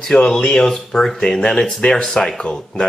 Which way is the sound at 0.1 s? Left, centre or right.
Left.